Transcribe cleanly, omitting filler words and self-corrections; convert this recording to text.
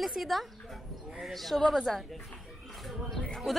सीधा शोभा बाजार। उधर।